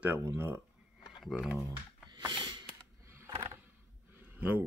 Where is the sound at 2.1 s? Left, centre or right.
Right.